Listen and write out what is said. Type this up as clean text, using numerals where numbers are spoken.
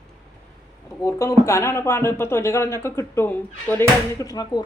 അപ്പോൾ കൂർക്ക നുറുക്കാനാണ് പാട്. ഇപ്പോൾ തൊലി കളഞ്ഞൊക്കെ കിട്ടും. തൊലി കളഞ്ഞ് കിട്ടുന്ന.